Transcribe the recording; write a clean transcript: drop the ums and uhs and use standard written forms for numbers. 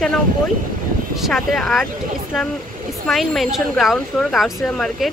91 7-8 Ismail mansion, ground floor, Gausia market.